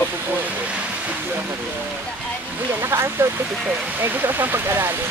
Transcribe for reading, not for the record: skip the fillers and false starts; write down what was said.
Hindi, naka-arm float kasi siya eh. Eh, gusto ko siyang pag-aralin.